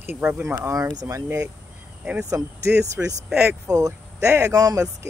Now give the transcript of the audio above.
Keep rubbing my arms and my neck. And it's some disrespectful daggone mosquito.